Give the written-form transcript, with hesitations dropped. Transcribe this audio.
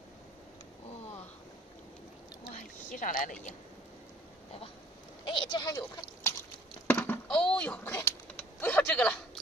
哇，哇，吸上来了已经，来吧。哎，这还有，快！哦呦，快，不要这个了。